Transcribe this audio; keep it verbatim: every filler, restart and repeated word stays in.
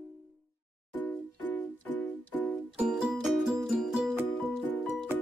(no speech)